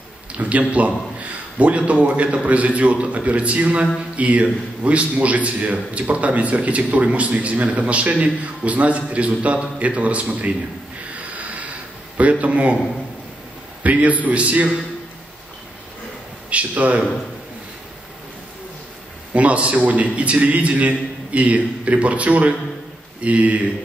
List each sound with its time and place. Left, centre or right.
0.3 s a man's voice: right
11.3 s a sound: right
12.2 s a man's voice: right
13.8 s a man's voice: right
16.4 s a man's voice: right
19.3 s a man's voice: right